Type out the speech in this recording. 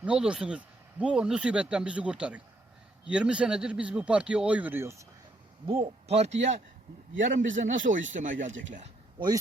Ne olursunuz bu musibetten bizi kurtarın. 20 senedir biz bu partiye oy veriyoruz. Bu partiye yarın bize nasıl oy istemeye gelecekler? Oy.